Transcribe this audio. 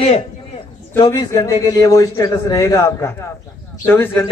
24 घंटे के लिए वो स्टेटस रहेगा आपका, 24 घंटे।